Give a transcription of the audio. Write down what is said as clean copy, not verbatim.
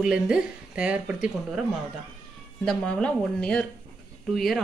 ஊர்லேருந்து தயார்படுத்தி கொண்டு வர மாவு தான். இந்த மாவுலாம் 1 இயர் 2 இயர்.